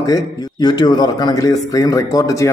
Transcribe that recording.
നമുക്ക് YouTube തുറക്കണമെങ്കിൽ screen record ചെയ്യണം.